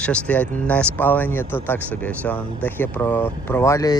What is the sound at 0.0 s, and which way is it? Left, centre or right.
Speech, centre.